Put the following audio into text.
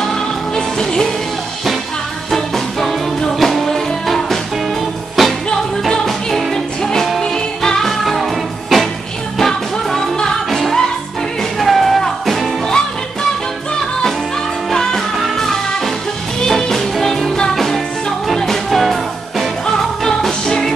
Listen here, I don't go nowhere. No, you don't even take me out. If I put on my dress, baby, oh, you know you're gonna certify. 'Cause even my next door neighbor, oh no, she.